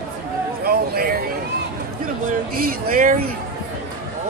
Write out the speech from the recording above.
Go, Larry. Get him, Larry. Eat, Larry.